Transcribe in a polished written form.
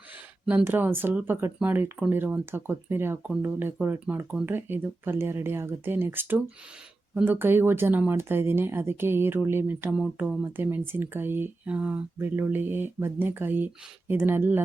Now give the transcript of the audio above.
ನಂತರ ಒಂದು ಸ್ವಲ್ಪ ಕಟ್ ಮಾಡಿ ಇಟ್ಕೊಂಡಿರುವಂಥ ಕೊತ್ತಂಬರಿ ಹಾಕ್ಕೊಂಡು ಡೆಕೋರೇಟ್ ಮಾಡಿಕೊಂಡ್ರೆ ಇದು ಪಲ್ಯ ರೆಡಿ ಆಗುತ್ತೆ. ನೆಕ್ಸ್ಟು ಒಂದು ಕೈ ಗೊಜ್ಜನ್ನು ಮಾಡ್ತಾಯಿದ್ದೀನಿ. ಅದಕ್ಕೆ ಈರುಳ್ಳಿ, ಟೊಮೊಟೊ ಮತ್ತು ಮೆಣಸಿನ್ಕಾಯಿ, ಬೆಳ್ಳುಳ್ಳಿ, ಬದನೆಕಾಯಿ ಇದನ್ನೆಲ್ಲ.